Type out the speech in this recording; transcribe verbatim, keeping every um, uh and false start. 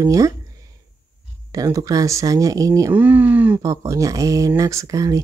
Dan untuk rasanya ini hmm, pokoknya enak sekali.